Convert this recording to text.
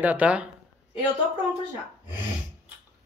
Ainda tá? Eu tô pronta já.